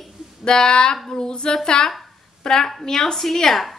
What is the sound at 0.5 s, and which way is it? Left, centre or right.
A woman's voice, left.